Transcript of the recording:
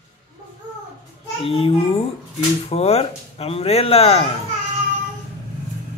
U, U for umbrella.